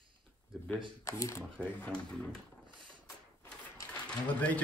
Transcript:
De beste ploeg, maar geen kampioen. Maar wat deed je?